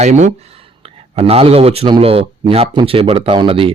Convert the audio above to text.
4వ వచనంలో జ్ఞాపకం చేయబడతా ఉన్నది.